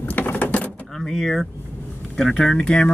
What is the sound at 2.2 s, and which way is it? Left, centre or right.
Speech, centre.